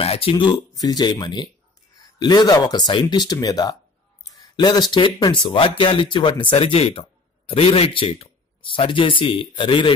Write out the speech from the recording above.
Matching fill చేయమని, లేదా ఒక సైంటిస్ట్ మీద, లేదా స్టేట్మెంట్స్ వాక్యాలు ఇచ్చి వాటిని సరిచేయటం, రీరైట్ చేయటం, సరిచేసి రీరైట్.